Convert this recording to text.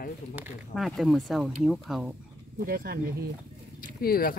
มาแต่มื้อเช้าหิวข้าว ผู้ใดคั่นเลยพี่ พี่เหรอ